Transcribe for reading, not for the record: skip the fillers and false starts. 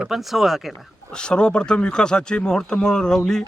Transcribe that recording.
पण सोहळा केला. सर्वप्रथम विकासाची मुहूर्तमेढ रवली.